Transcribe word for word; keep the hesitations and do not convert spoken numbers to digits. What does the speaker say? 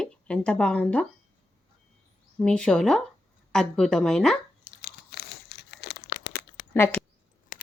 ఎంత బాగుందో. మీషోలో అద్భుతమైన నెక్లెస్.